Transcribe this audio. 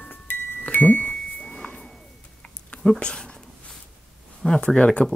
Okay. Oops. I forgot a couple.